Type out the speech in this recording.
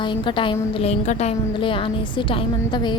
ఇంకా టైం ఉందిలే, ఇంకా టైం ఉందిలే అనేసి టైం అంతా వేస్ట్.